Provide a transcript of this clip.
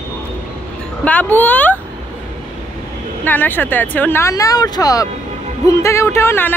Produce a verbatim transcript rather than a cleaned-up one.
বাবু নানার সাথে আছে, ও নানা ওর সব ঘুম থেকে উঠেও নানা।